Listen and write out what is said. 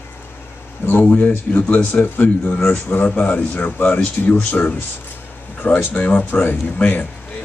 And Lord, we ask you to bless that food and the nourishment of our bodies and our bodies to your service. In Christ's name I pray. Amen.